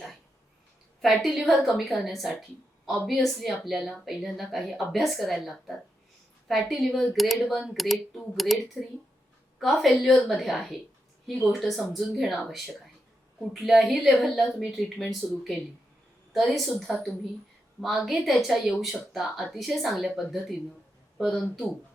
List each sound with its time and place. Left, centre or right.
1.0 s a woman's voice: centre
13.5 s a woman's voice: centre
15.2 s speech: centre
16.3 s a woman's voice: centre